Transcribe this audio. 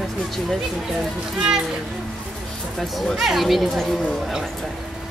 Ce métier-là, il faut quand même beaucoup de patience et aimer les animaux. Ouais.